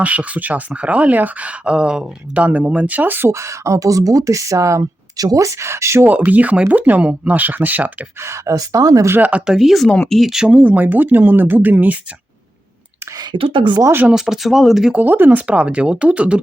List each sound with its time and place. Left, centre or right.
0.0 s speech: right
2.3 s speech: right
3.3 s speech: right
6.1 s speech: right
8.2 s speech: right
8.5 s speech: right
9.5 s speech: centre
10.5 s speech: right
14.1 s speech: centre
14.9 s speech: right